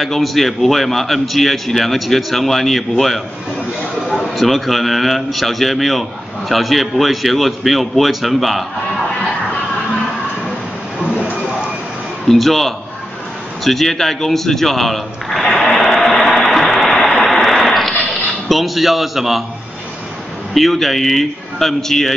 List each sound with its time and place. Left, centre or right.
0.0 s a man's voice: centre
11.0 s vehicle: centre
12.3 s a man's voice: centre
15.7 s a sound: centre
20.5 s a man's voice: centre